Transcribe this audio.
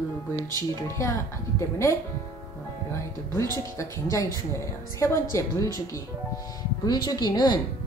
주의를 해야 하기 때문에 이 아이들 물주기가 굉장히 중요해요. 세 번째, 물주기. 물주기는